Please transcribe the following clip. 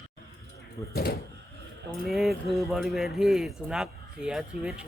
ตรงนี้คือบริเวณที่สุนัขเสียชีวิต